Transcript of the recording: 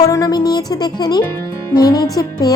আমি নিয়েছি দেখে নিন। নিয়ে নিয়েছি পেঁয়াজ।